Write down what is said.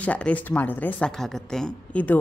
Rest ಮಾಡಿದ್ರೆ ಸಾಕಾಗುತ್ತೆ. ಇದು.